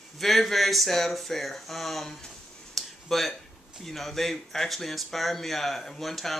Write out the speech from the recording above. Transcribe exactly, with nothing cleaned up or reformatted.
Very, very sad affair. Um, but, you know, they actually inspired me. I, at one time,